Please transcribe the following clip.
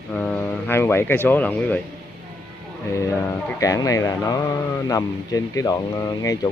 27 cây số lận quý vị. Thì cái cảng này là nó nằm trên cái đoạn ngay chỗ.